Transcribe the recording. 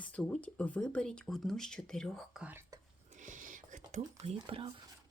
Суть, виберіть одну з чотирьох карт. Хто вибрав?